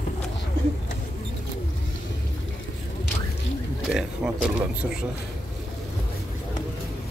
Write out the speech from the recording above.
Так, моторларын түсіріп шығайық.